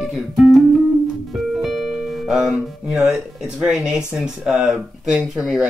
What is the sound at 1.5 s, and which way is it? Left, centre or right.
Music, centre.